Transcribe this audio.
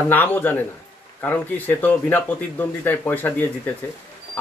নামও জানে না, কারণ কি সে তো বিনা প্রতিদ্বন্দ্বিতায় পয়সা দিয়ে জিতেছে।